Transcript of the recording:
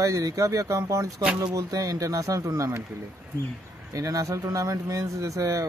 Recurve या compound जिसको हम लोग बोलते हैं इंटरनेशनल टूर्नामेंट के लिए। International tournament means जैसे